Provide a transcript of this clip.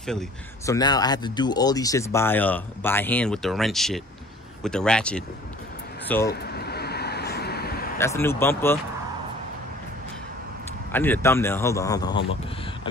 Philly. So now I have to do all these shits by hand with the wrench shit, with the ratchet. So that's the new bumper. I need a thumbnail. Hold on, hold on, hold on.